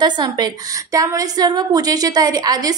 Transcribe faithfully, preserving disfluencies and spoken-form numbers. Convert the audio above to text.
संपेल. त्यामुळे सर्व पूजेची तयारी आधीच.